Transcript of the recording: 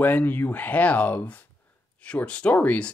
When you have short stories